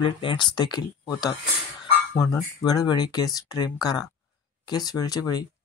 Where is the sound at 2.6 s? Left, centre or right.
Centre.